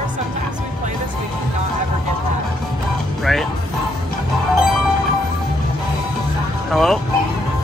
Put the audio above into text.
Sometimes we play this, we cannot ever get that. Right? Hello?